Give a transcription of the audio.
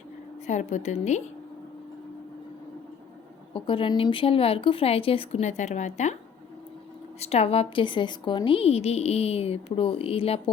సరిపోతుంది. ఒక 2 నిమిషాల వరకు ఫ్రై చేసుకున్న తర్వాత స్టవ్ ఆఫ్ చేసేసుకొని ఇది ఇప్పుడు ఇలా.